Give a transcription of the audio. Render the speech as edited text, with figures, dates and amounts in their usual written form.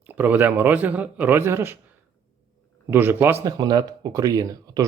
Проведемо розіграш дуже класних монет України. Отож,